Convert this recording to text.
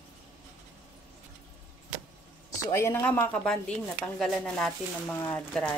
So, ayan na nga mga kabanding, natanggalan na natin ng mga dry.